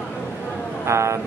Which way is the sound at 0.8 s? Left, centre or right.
Right.